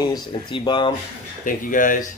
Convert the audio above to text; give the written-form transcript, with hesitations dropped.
And T-Bomb. Thank you guys.